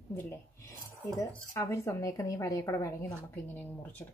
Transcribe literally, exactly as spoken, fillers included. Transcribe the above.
ഇതില്ലേ, ഇത് അവർ തന്നേക്കുന്ന ഈ വരയെക്കൂടെ വേണമെങ്കിൽ നമുക്കിങ്ങനെ മുറിച്ചെടുക്കാം.